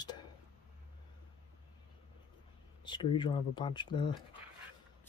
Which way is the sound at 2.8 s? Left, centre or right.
Centre.